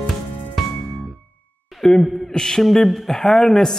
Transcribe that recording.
Şimdi her ne.